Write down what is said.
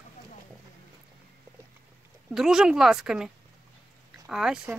Дружим глазками. Ася.